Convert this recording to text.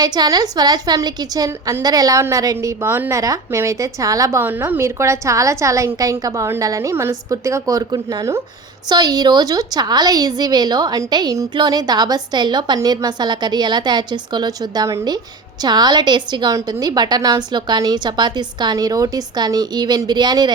My channel Swaraj family kitchen. అందరు ఎలా ఉన్నారండి? బాగున్నారా? మేమైతే చాలా బాగున్నాం. మీరు కూడా చాలా చాలా ఇంకా ఇంకా బాగుండాలని మనస్ఫూర్తిగా కోరుకుంటున్నాను. సో ఈరోజు చాలా ఈజీ వేలో, అంటే ఇంట్లోనే దాబా స్టైల్లో పన్నీర్ మసాలా కర్రీ ఎలా తయారు చేసుకోవాలో చూద్దామండి. చాలా టేస్టీగా ఉంటుంది. బటర్ నాన్స్లో కానీ, చపాతీస్ కానీ, రోటీస్ కానీ, ఈవెన్ బిర్యానీ.